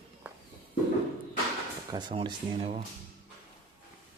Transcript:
Ka·songode sninabo.